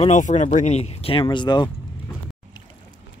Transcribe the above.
Don't know if we're gonna bring any cameras though.